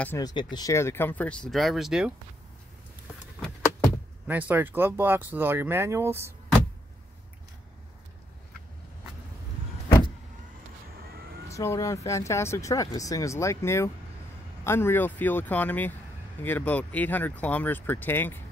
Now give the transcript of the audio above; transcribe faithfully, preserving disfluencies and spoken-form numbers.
Passengers get to share the comforts the drivers do. Nice large glove box with all your manuals. It's an all-around fantastic truck. This thing is like new, unreal fuel economy. You can get about eight hundred kilometers per tank.